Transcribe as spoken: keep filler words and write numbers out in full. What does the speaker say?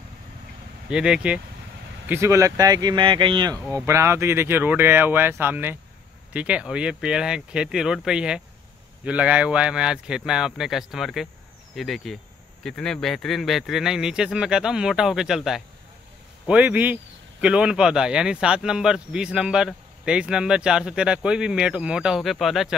ये देखिए, किसी को लगता है कि मैं कहीं बना रहा हूँ तो ये देखिए रोड गया हुआ है सामने, ठीक है। और ये पेड़ है, खेती रोड पे ही है जो लगाया हुआ है। मैं आज खेत में आया हूँ अपने कस्टमर के। ये देखिए कितने बेहतरीन बेहतरीन है। नीचे से मैं कहता हूँ मोटा होके चलता है। कोई भी क्लोन पौधा यानी सात नंबर, बीस नंबर, तेईस नंबर, चार सौ तेरह, कोई भी मोटा होके पौधा चल।